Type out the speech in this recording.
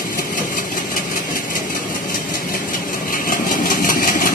(no speech)